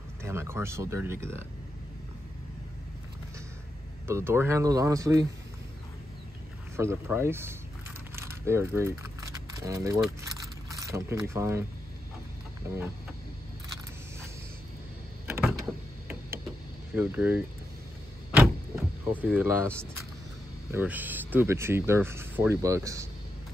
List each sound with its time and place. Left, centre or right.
0.2 s speech: centre
4.1 s speech: centre
6.8 s speech: centre
8.2 s a sound: centre
10.7 s speech: centre
15.2 s door: centre
16.9 s speech: centre
18.3 s vehicle: centre
20.7 s speech: centre